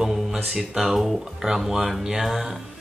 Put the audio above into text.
Mau ngasih tahu ramuannya.